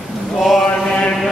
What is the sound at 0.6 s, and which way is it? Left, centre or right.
Mantra, left.